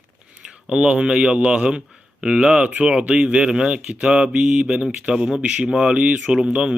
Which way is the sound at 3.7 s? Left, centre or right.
Right.